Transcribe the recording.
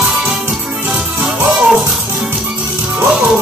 Oh oh. Oh oh.